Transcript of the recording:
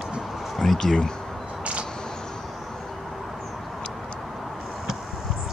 Thank you.